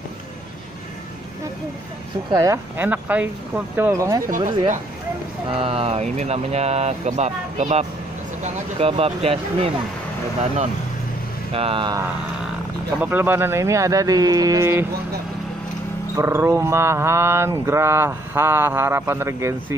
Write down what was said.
Suka ya? Enak kali. Coba Bang ya, coba dulu ya. Nah, ini namanya kebab Jasmine Lebanon. Nah, kebab Lebanon ini ada di Perumahan Graha Harapan Regensi.